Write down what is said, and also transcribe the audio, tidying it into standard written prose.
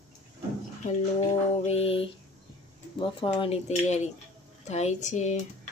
હલવો હવે બફાવાની તૈયારી થાય છે.